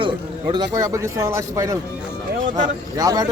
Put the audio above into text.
Note తక్కువ 50కి ఇస్తావా? Last final 50 అంటే.